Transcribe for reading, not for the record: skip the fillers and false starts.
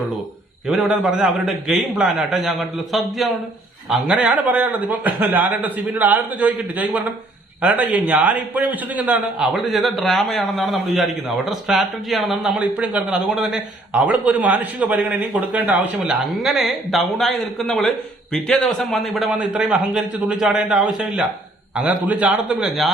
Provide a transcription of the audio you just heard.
ഉള്ളൂ. ഇവരിവിടെ പറഞ്ഞ അവരുടെ ഗെയിം പ്ലാനായിട്ടാ ഞാൻ കണ്ടിട്ടുള്ളത്. സത്യമാണ്, അങ്ങനെയാണ് പറയാനുള്ളത്. ഇപ്പം ലാലേട്ട സിബിനോട് ആരടുത്ത് ചോദിക്കട്ടെ, ചോദിക്കും പറഞ്ഞു ലാലേട്ട ഞാൻ ഇപ്പോഴും വിശ്വസിക്കുന്നതാണ് അവളുടെ ചെയ്ത ഡ്രാമയാണെന്നാണ് നമ്മൾ വിചാരിക്കുന്നത്, അവളുടെ സ്ട്രാറ്റജിയാണെന്നാണ് നമ്മൾ ഇപ്പോഴും കരുതുന്നത്. അതുകൊണ്ട് തന്നെ അവൾക്കൊരു മാനുഷിക പരിഗണനയും കൊടുക്കേണ്ട ആവശ്യമില്ല. അങ്ങനെ ഡൗണായി നിൽക്കുന്നവള് പിറ്റേ ദിവസം വന്ന് ഇവിടെ വന്ന് ഇത്രയും അഹങ്കരിച്ച് തുള്ളിച്ചാടേണ്ട ആവശ്യമില്ല. അങ്ങനെ തുള്ളിച്ചാടത്തുമില്ല. ഞാൻ.